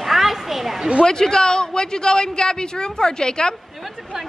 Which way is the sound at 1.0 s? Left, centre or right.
Left.